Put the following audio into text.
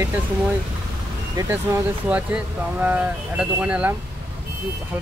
1:30টার সময় আমাদের শো আছে। তো আমরা একটা দোকানে এলাম, কিছু হালকা।